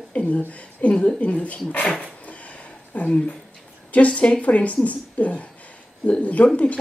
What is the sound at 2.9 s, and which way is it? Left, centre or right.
Speech, left.